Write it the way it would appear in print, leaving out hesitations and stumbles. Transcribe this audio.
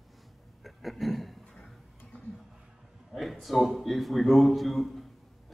Right, so if we go to